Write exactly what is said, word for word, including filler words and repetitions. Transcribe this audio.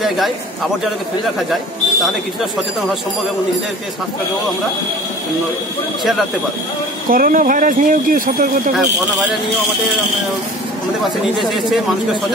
জায়গায় আবর্জনাকে ফেলে রাখা যায়, তাহলে কিছুটা সচেতন হওয়া সম্ভব এবং নিজেদেরকে স্বাস্থ্যকেও আমরা খেয়াল রাখতে পারব। করোনা ভাইরাস নিয়েও কি সতর্কতা? হ্যাঁ, করোনা ভাইরাস নিয়েও আমাদের আমাদের পাশে নির্দেশ এসেছে মানুষকে।